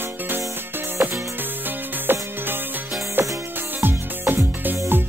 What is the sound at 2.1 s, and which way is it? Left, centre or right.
Music, right.